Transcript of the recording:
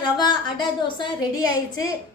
ரவா அடை தோசை ரெடி ஆயிடுச்சு.